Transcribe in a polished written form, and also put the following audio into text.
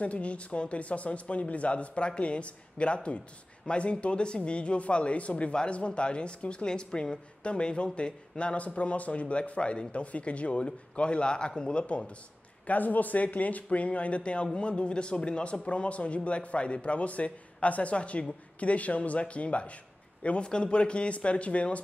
De desconto eles só são disponibilizados para clientes gratuitos. Mas em todo esse vídeo eu falei sobre várias vantagens que os clientes premium também vão ter na nossa promoção de Black Friday. Então fica de olho, corre lá, acumula pontos. Caso você, cliente premium, ainda tenha alguma dúvida sobre nossa promoção de Black Friday para você, acesse o artigo que deixamos aqui embaixo. Eu vou ficando por aqui, espero te ver em umas